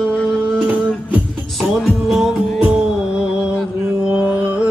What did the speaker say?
Sallallahu.